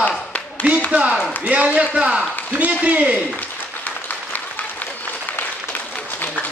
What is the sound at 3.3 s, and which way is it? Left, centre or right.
Applause, left.